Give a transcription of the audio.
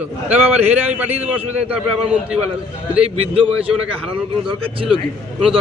তারপর আবার হেরে আমি পাঠিয়ে দেবো, অসুবিধা নেই, তারপরে আবার মন্ত্রী বানাবে। কিন্তু এই বৃদ্ধ বয়সে ওনাকে হারানোর কোনো দরকার ছিল কি? কোনো।